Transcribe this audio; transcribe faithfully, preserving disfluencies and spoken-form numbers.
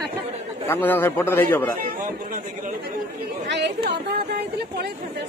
ତାଙ୍କ ସାଙ୍ଗେ ଫଟୋ ହେଇଯିବ ପୁରା। ଏଇଥିରେ ଅଧା ଅଧା ହେଇଥିଲେ ପଳେଇଥାନ୍ତେ।